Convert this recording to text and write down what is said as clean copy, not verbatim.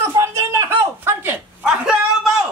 फर्के ना हौ फर्के। अरे बाउ।